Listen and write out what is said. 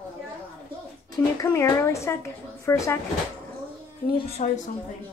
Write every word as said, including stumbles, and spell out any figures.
Can you come here really sec? For a sec? I need to show you something.